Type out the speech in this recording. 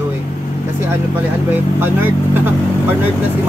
Eh. Kasi ano pala, ano ba yun? Pa-nerd. Pa-nerd na si